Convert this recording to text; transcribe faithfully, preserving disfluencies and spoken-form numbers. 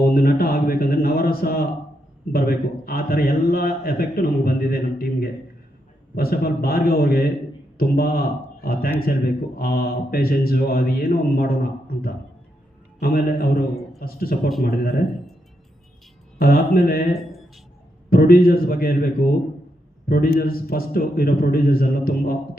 ಒಂದು ನಟ ಆಗಬೇಕಂದ್ರೆ ನವರಸ ಬರಬೇಕು. ಆ ಥರ ಎಲ್ಲ ಎಫೆಕ್ಟು ನಮಗೆ ಬಂದಿದೆ ನಮ್ಮ ಟೀಮ್ಗೆ. First of all Bhargav ಅವ್ರಿಗೆ ತುಂಬ thanks ಹೇಳಬೇಕು. ಆ ಪೇಷನ್ಸು, ಅದು ಏನೋ ಒಂದು ಮಾಡೋಣ ಅಂತ. ಆಮೇಲೆ ಅವರು ಫಸ್ಟ್ ಸಪೋರ್ಟ್ ಮಾಡಿದ್ದಾರೆ. ಅದಾದಮೇಲೆ ಪ್ರೊಡ್ಯೂಸರ್ಸ್ ಬಗ್ಗೆ ಹೇಳಬೇಕು. ಪ್ರೊಡ್ಯೂಸರ್ಸ್, ಫಸ್ಟು ಇರೋ ಪ್ರೊಡ್ಯೂಸರ್ಸ್ ಎಲ್ಲ ತುಂಬ.